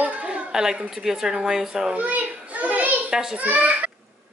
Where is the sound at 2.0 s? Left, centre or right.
Right.